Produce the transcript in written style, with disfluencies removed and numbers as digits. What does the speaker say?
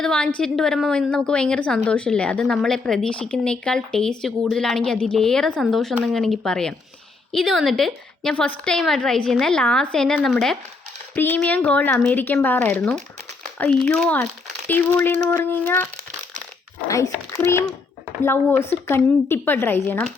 അത് വാങ്ങിച്ചിട്ട് വരുമ്പോൾ നമുക്ക് ഭയങ്കര സന്തോഷമല്ലേ? അത് നമ്മളെ പ്രതീക്ഷിക്കുന്നേക്കാൾ ടേസ്റ്റ് കൂടുതലാണെങ്കിൽ അതിലേറെ സന്തോഷം എന്ന് വേണമെങ്കിൽ പറയാം. ഇത് വന്നിട്ട് ഞാൻ ഫസ്റ്റ് ടൈമാണ് ട്രൈ ചെയ്യുന്നത്. ലാസ്റ്റ് തന്നെ നമ്മുടെ പ്രീമിയം ഗോൾഡ് അമേരിക്കൻ ബാറായിരുന്നു. അയ്യോ അടിപൊളി എന്ന് പറഞ്ഞു കഴിഞ്ഞാൽ ice cream lovers കണ്ടിപ്പാ try ചെയ്യണം.